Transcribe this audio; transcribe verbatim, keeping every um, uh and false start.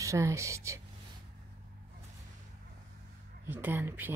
Sześć. I ten pięć.